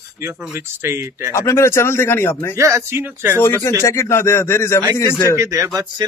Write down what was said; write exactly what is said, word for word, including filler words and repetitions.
You are from which state? And आपने मेरा channel देखा नहीं आपने? Yeah, I've seen your channel. So you can check it now. There, there is everything is there. I can check it there, but still.